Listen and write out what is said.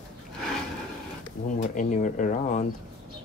No more anywhere around.